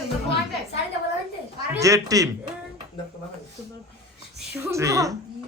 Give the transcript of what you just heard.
Z team 3।